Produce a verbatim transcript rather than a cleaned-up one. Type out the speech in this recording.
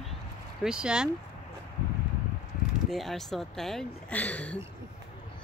Christian, they are so tired.